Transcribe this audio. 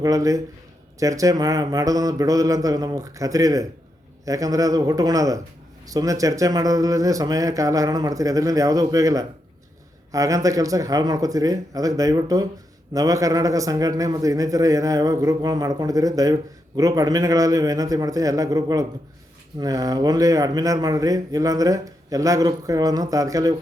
ಗಳಲ್ಲಿ ಚರ್ಚೆ ಮಾಡೋದನ್ನು ಬಿಡೋದಿಲ್ಲ ಅಂತ ನಮಗೆ ಖಾತ್ರಿ ಇದೆ. ಯಾಕಂದರೆ ಅದು ಹುಟ್ಟುಗುಣ ಅದ. ಸುಮ್ಮನೆ ಚರ್ಚೆ ಮಾಡೋದ್ರಲ್ಲಿ ಸಮಯ ಕಾಲಹರಣ ಮಾಡ್ತೀರಿ, ಅದರಿಂದ ಯಾವುದೂ ಉಪಯೋಗ ಇಲ್ಲ. ಆಗಂಥ ಕೆಲ್ಸಕ್ಕೆ ಹಾಳು ಮಾಡ್ಕೋತೀರಿ. ಅದಕ್ಕೆ ದಯವಿಟ್ಟು ನವ ಕರ್ನಾಟಕ ಸಂಘಟನೆ ಮತ್ತು ಇನ್ನಿತರ ಏನೋ ಯಾವ ಗ್ರೂಪ್ಗಳು ಮಾಡ್ಕೊಂಡಿದ್ದೀರಿ, ದಯವಿಟ್ಟು ಗ್ರೂಪ್ ಅಡ್ಮಿನ್ಗಳಲ್ಲಿ ವಿನಂತಿ ಮಾಡ್ತೀನಿ, ಎಲ್ಲ ಗ್ರೂಪ್ಗಳು ಓನ್ಲಿ ಅಡ್ಮಿನರ್ ಮಾಡಿರಿ, ಇಲ್ಲಾಂದರೆ ಎಲ್ಲ ಗ್ರೂಪ್ಗಳನ್ನು ತಾತ್ಕಾಲಿಕ.